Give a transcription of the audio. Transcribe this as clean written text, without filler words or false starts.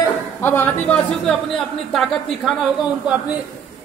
अब आदिवासियों को अपनी अपनी ताकत दिखाना होगा, उनको अपनी।